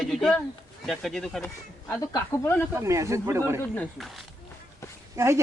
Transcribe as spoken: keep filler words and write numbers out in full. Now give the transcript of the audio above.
Check કરજે તું ખાલી. આ તો કાકો પડો ને. મેસેજ પડ્યો પડે. જ નાખ્યું. એ.